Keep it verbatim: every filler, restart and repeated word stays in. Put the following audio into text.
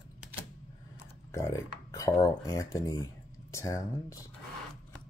Got a Karl Anthony Towns.